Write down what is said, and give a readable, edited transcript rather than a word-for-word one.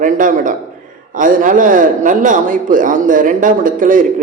ரெண்டாம் இடம். அதனால் நல்ல அமைப்பு அந்த ரெண்டாம் இடத்துல இருக்கிற.